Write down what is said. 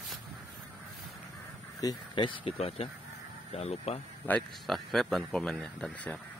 Oke guys, gitu aja. Jangan lupa like, subscribe, dan komennya, dan share.